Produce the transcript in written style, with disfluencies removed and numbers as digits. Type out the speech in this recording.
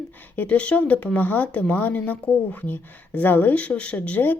І пішов допомагати мамі на кухні, залишивши Джека.